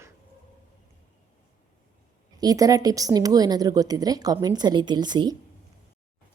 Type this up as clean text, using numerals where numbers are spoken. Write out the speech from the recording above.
ಈ ಥರ ಟಿಪ್ಸ್ ನಿಮಗೂ ಏನಾದರೂ ಗೊತ್ತಿದ್ದರೆ ಕಾಮೆಂಟ್ಸಲ್ಲಿ ತಿಳಿಸಿ.